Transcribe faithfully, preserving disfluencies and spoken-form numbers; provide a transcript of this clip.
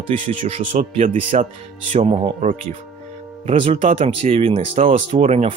тисяча шістсот п'ятдесят сьомого років. Результатом цієї війни стало створення.